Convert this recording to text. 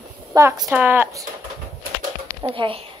Box tops. Okay.